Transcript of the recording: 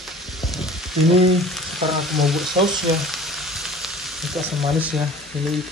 Ini sekarang aku mau buat sausnya. Itu asam manisnya. Ini.